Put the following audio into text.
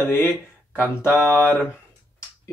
De cantar.